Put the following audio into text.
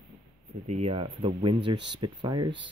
For the Windsor Spitfires.